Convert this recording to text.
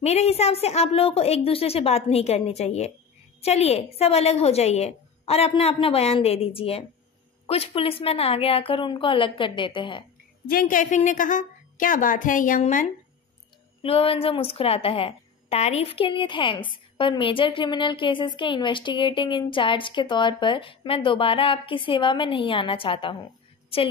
मेरे हिसाब से आप लोगों को एक दूसरे से बात नहीं करनी चाहिए। चलिए सब अलग हो जाइए और अपना अपना बयान दे दीजिए। कुछ पुलिसमैन आगे आकर उनको अलग कर देते हैं। जेंग कैफिंग ने कहा, क्या बात है यंग मैन। लुओ वेंजो मुस्कुराता है। तारीफ के लिए thanks, पर major criminal cases के investigating in charge के तौर पर मैं दोबारा आपकी सेवा में नहीं आना चाहता हूँ। चलिए।